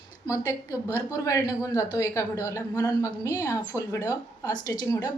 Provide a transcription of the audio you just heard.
मग ते भरपूर वेळ निघून जातो एका व्हिडिओला, म्हणून मग मी फुल video stitching video.